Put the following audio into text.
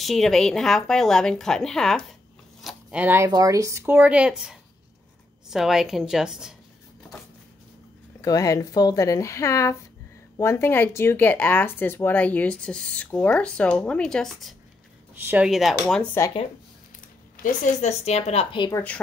Sheet of 8.5 by 11 cut in half, and I've already scored it, so I can just go ahead and fold that in half. One thing I do get asked is what I use to score, so let me just show you that 1 second. This is the Stampin' Up! Paper.